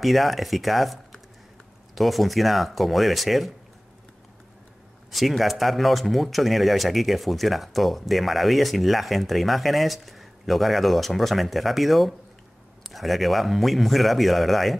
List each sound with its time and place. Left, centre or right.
0.0 s speech: centre
5.4 s speech: centre